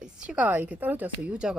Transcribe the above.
씨가 이렇게 떨어져서 유자가.